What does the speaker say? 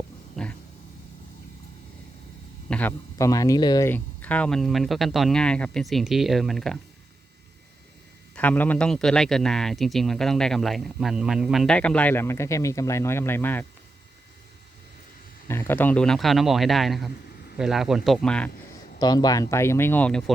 นะครับ ประมาณนี้เลย ข้าวมันก็ขั้นตอนง่ายครับ เป็นสิ่งที่มันก็ ทำแล้วมันต้องเกินไร่เกินนา จริง ๆ มันก็ต้องได้กำไรนะมันได้กำไรแหละ มันก็แค่มีกำไรน้อยกำไรมาก นะก็ต้องดูน้ำเข้าน้ำออกให้ได้นะครับ เวลาฝนตกมาตอนหว่านไปยังไม่งอกเนี่ยฝน